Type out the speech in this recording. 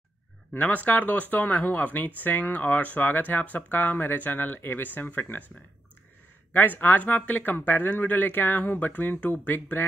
नमस्कार दोस्तों, मैं हूं अवनीत सिंह और स्वागत है आप सबका मेरे चैनल एविसिम फिटनेस में। गाइस, आज मैं आपके लिए कंपैरिजन वीडियो लेके आया हूं between two big.